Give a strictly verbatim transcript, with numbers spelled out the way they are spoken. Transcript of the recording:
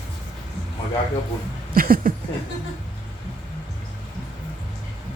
Magagabon.